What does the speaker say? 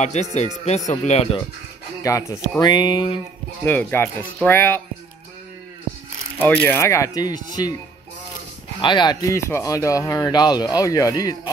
This is expensive leather. Got the screen. Look, got the strap. Oh yeah, I got these cheap. I got these for under $100. Oh yeah, these.